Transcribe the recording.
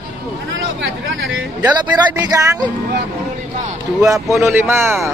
Jaluk piro ini, Kang? 25. 25.